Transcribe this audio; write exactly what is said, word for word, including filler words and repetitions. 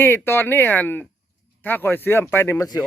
นี่ตอนนี้หัน ถ้าคอยเสื่อมไปนี่มันสิ